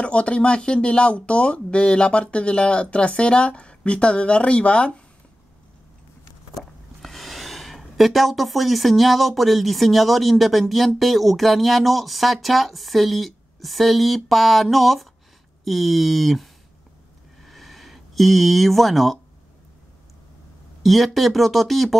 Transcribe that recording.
Otra imagen del auto de la parte de la trasera vista desde arriba. Este auto fue diseñado por el diseñador independiente ucraniano Sacha Selipanov y bueno, y este prototipo